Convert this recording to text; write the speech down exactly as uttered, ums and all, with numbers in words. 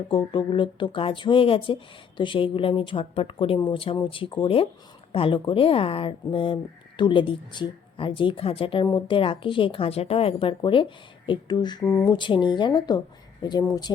কৌটোগুলোর তো কাজ হয়ে গেছে, তো সেইগুলো আমি ঝটপট করে মোছামুছি করে ভালো করে আর তুলে দিচ্ছি। আর যেই খাঁচাটার মধ্যে রাখি সেই খাঁচাটাও একবার করে একটু মুছে নিই, জানো তো, ওই যে মুছে।